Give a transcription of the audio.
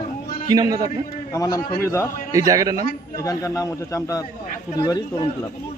কি নাম দাদা আপনার? আমার নাম সমীর দাস। এই জায়গাটার নাম? এখানকার নাম হচ্ছে চামটা কুঠিবাড়ি তরুণ ক্লাব।